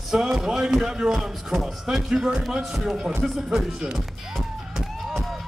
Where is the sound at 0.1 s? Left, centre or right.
Centre.